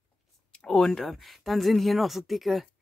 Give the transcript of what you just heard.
Und dann sind hier noch so dicke.